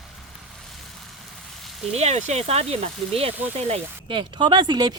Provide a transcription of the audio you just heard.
ဒီနေ့ကတော့ရှယ်စားပြစ်မှာမိမေရဲ့ခေါ်ဆဲလိုက်ရကဲထောပတ်စီလေး။